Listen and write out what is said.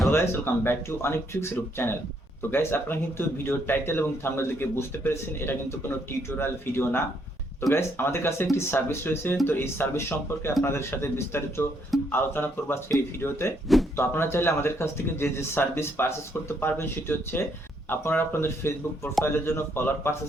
Hello guys, welcome back to Anik Tricks YouTube channel. তো guys, আপনারা কিন্তু video title এবং থাম্বনেল দেখে বুঝতে পেরেছেন এটা কিন্তু কোনো টিউটোরিয়াল ভিডিও না। তো গাইস, আমাদের কাছে একটি সার্ভিস রয়েছে। তো এই সার্ভিস সম্পর্কে আপনাদের সাথে বিস্তারিত আলোচনা করবো আজকের এই ভিডিওতে। তো আপনারা চাইলে আমাদের কাছ থেকে যে যে সার্ভিস পারচেস করতে পারবেন সেটি হচ্ছে আপনারা আপনাদের ফেসবুক প্রোফাইলের জন্য ফলোয়ার পারচেস।